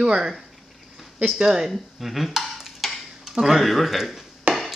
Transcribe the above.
You are. It's good. Mm-hmm. Okay. Oh, your cake.